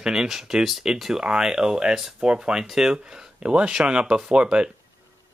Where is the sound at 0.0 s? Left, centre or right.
Centre.